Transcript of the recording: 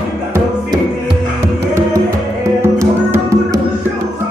You got no feeling, yeah. On the road, doing shows.